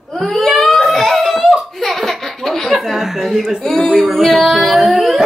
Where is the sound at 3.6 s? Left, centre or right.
Centre.